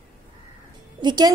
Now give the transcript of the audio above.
We can